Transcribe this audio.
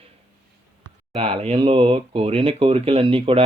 ఆలయంలో కోరిన కోరికలన్నీ కూడా.